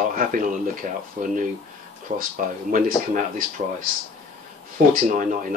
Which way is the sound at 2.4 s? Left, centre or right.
Right.